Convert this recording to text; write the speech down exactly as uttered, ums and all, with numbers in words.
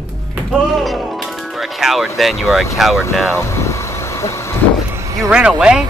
You were a coward then, you are a coward now. You ran away?